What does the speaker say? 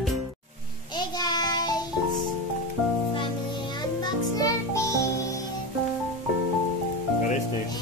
Hey guys, Family Unbox Therapy. What is this?